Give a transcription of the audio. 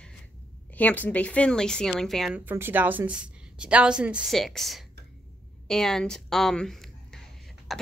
Hampton Bay Finley ceiling fan from 2006. And